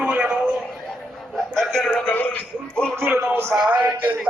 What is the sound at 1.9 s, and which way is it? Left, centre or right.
Speech, left.